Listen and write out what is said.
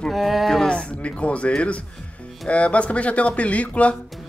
pelos Nikonzeiros. Basicamente já tem uma película.